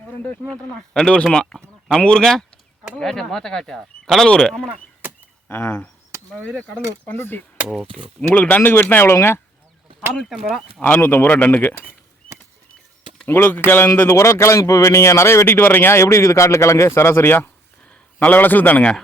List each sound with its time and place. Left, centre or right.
0.9 s speech: centre
5.5 s speech: left
6.4 s speech: left
7.2 s speech: left
7.9 s speech: left
10.2 s speech: centre
10.8 s speech: left
11.3 s speech: left
13.2 s speech: left
14.1 s speech: left
15.4 s speech: left
17.8 s a man's voice: left